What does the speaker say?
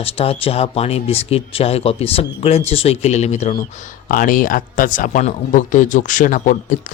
नाश्ता, चहा, पाणी, बिस्किट, चाय, कॉफी सगळ्यांची सोय केलेली आहे मित्रांनो. आणि आत्ताच आपण बघतोय जो क्षण आपण इतका.